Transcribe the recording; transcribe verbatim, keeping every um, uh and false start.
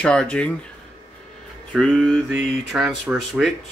Charging through the transfer switch.